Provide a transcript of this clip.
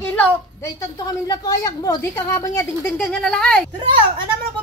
Kilo. Daytan to kami lapayag mo, di ka nga ba nga dingdinggan nga nalaay. Tara, ano mo.